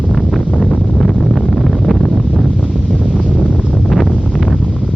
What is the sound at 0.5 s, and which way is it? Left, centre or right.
Wind noise, centre.